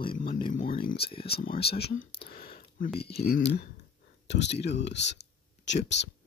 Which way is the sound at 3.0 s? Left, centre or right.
Left.